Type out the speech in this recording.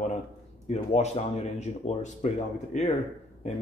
Want to either wash down your engine or spray down with the air and